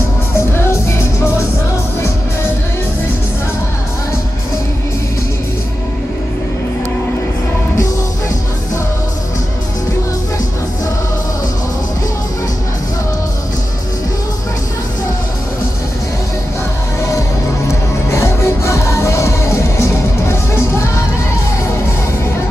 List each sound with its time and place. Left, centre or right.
17.6 s music: left